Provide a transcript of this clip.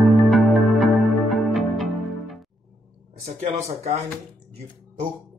Essa aqui é a nossa carne de porco.